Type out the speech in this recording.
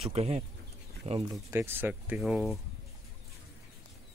चुके हैं, हम लोग देख सकते हो।